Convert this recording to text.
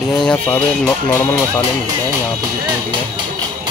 ये यहाँ सारे नॉर्मल मसाले मिलते हैं यहाँ पे जितने भी हैं।